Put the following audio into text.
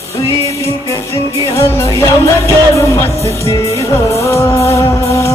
दुई दिनको जिन्दगी हलो याउना क्यारु मस्ती हो।